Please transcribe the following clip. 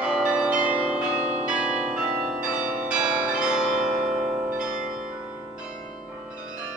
(no speech)